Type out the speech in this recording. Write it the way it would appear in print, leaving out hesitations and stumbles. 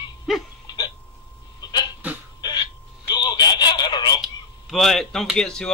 Google Gaga? I don't know. But don't forget to.